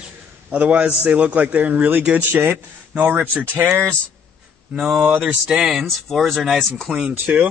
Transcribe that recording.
Otherwise, they look like they're in really good shape. No rips or tears. No other stains. Floors are nice and clean too.